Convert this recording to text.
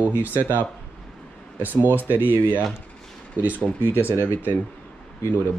He set up a small study area with his computers and everything. You know the